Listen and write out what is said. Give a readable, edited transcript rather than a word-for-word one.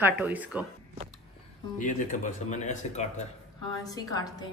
काटो इसको। ये देखें भाई साहब, मैंने ऐसे काटा है। हाँ, ऐसे ही काटते हैं।